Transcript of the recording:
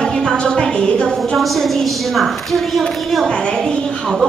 影片当中扮演一个服装设计师嘛，就利用1600来列印好多。